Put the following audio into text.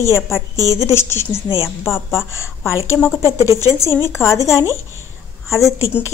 ప్రతిదీ రిస్ట్రిక్షన్స్ ఉన్నాయి. అబ్బా అబ్బా, వాళ్ళకి మాకు పెద్ద డిఫరెన్స్ ఏమీ కాదు, కానీ అది థింక్.